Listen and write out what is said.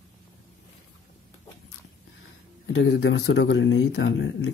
এটাকে যদি আমরা ছোট করে নিই তাহলে।